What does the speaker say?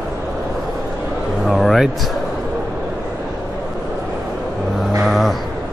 All right.